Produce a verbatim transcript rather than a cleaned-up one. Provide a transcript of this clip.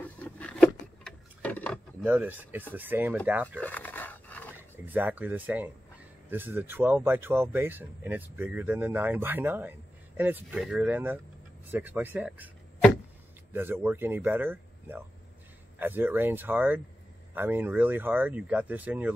Notice it's the same adapter, exactly the same. This is a twelve by twelve basin, and it's bigger than the nine by nine, and it's bigger than the six by six. Does it work any better? No. As it rains hard, I mean really hard, you've got this in your